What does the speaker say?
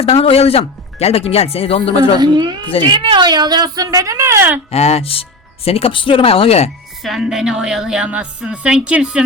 Ben onu oyalayacağım. Gel bakayım gel. Seni dondurmacı olsun kuzenim. Kimi oyalıyorsun, beni mi? He, şş. Seni kapıştırıyorum ha, ona göre. Sen beni oyalayamazsın. Sen kimsin?